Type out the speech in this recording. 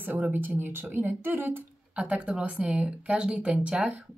Urobíte niečo iné. A takto vlastne každý ten ťah.